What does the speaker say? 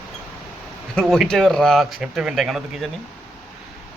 ওইটা রাগ সেফটি পিনটা কেন তো কি জানি।